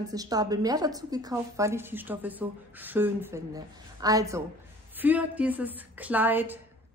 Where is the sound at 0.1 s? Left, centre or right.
Centre.